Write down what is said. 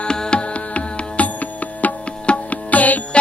ಕೆಟ್ಟ.